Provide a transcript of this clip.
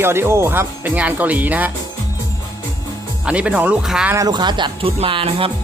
Audio ครับ เป็นงานเกาหลีนะฮะ อันนี้เป็นของลูกค้านะ ลูกค้าจัดชุดมานะครับ